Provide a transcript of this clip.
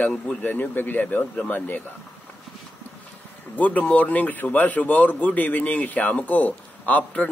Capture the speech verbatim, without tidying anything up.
ढंग बूझे नहीं बिगड़िया ब्योंत जमाने का। गुड मॉर्निंग सुबह सुबह और गुड इवनिंग शाम को, आफ्टर।